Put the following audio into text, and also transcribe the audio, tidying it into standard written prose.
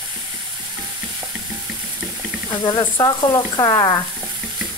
Agora é só colocar.